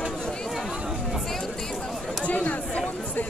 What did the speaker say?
Cel teden vročina, sonce.